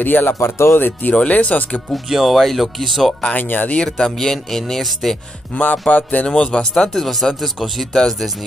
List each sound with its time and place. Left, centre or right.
0.0 s speech: left
1.1 s speech: left
2.0 s speech: centre
3.3 s speech: left
3.6 s speech: left
4.0 s speech: centre
5.6 s speech: left
6.2 s speech: left; by 7.7 s centre